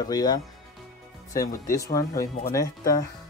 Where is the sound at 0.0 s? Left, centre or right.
Centre.